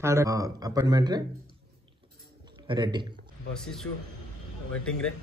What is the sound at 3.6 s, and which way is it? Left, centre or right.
Speech, centre.